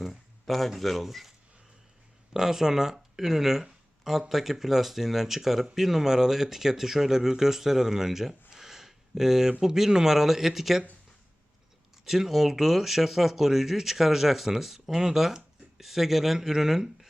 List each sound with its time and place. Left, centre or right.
0.0 s speech: centre
2.3 s speech: centre
12.0 s speech: centre